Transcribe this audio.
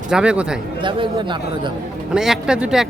যাবে কোথায়? যাবে এগুলো নাটোরে যাবে। মানে একটা দুটো।